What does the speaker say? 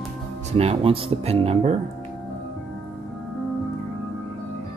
So now it wants the PIN number.